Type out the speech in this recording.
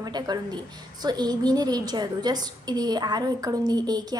ఎక్కడ ఉంది. So ఏబీని read చేయదు, జస్ట్ ఇది యారో ఎక్కడుంది, ఏకి.